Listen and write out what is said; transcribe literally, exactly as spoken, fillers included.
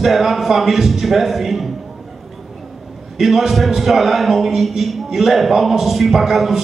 Considerado família se tiver filho. E nós temos que olhar, irmão, e, e, e levar os nossos filhos para casa do